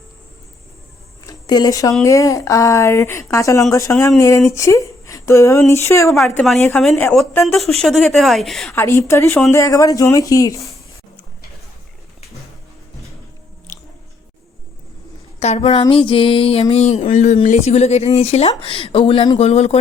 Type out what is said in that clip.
তেলের সঙ্গে আর কাঁচা লঙ্কার সঙ্গে আমি নেড়ে নিচ্ছি। তো এভাবে নিশ্চয়ই একবার বাড়িতে বানিয়ে খাবেন, অত্যন্ত সুস্বাদু খেতে হয়। আর ইফতারি সন্ধ্যায় একেবারে জমে ক্ষীর। তারপর আমি লেচিগুলো কেটে নিয়েছিলাম, ওগুলো আমি গোল গোল করে।